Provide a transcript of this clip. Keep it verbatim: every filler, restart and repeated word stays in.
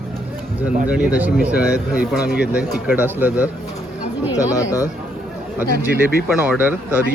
झणझणीत अशी मिसळ आहे. दही पण आम्ही घेतलं, तिखट असलं तर. तर चला, आता अजून जिलेबी पण ऑर्डर तरी.